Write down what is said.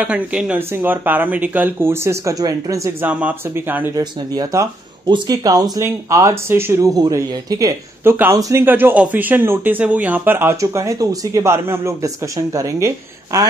उत्तराखंड के नर्सिंग और paramedical courses का जो एंट्रेंस एग्जाम आप सभी कैंडिडेट्स ने दिया था उसकी काउंसलिंग आज से शुरू हो रही है। ठीक है, तो काउंसलिंग का जो ऑफिशियल नोटिस है वो यहाँ पर आ चुका है, तो उसी के बारे में हम लोग डिस्कशन करेंगे।